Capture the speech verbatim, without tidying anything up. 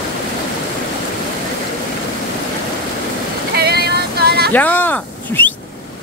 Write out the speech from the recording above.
Ja!